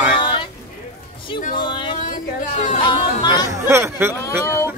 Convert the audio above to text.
She won. Oh my goodness.